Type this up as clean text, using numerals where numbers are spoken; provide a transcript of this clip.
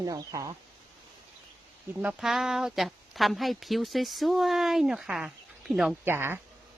น้องค่ะ กินมะพร้าวจะทำให้ผิวสวยๆเนาะค่ะ พี่น้องจ๋า